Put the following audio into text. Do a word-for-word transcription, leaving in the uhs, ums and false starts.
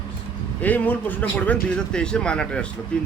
এই মূল প্রশ্নটা পড়বেন, দুই হাজার তেইশে মানহাটে আসলো তিন।